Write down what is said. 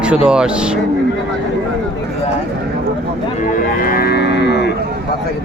110।